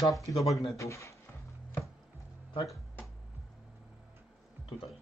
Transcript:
Żabki do bagnetów. Tak? Tutaj.